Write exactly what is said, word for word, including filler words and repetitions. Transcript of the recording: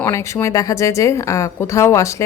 অনেক সময় দেখা যায় যে কোথাও আসলে।